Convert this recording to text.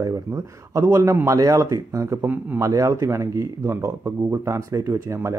വരുന്നത്. അതുപോലെ തന്നെ മലയാളത്തിൽ നിങ്ങൾക്കിപ്പം മലയാളത്തിൽ വേണമെങ്കിൽ ഇതുണ്ടോ, ഇപ്പോൾ ഗൂഗിൾ ട്രാൻസ്ലേറ്റ് വെച്ച് ഞാൻ മലയാളം.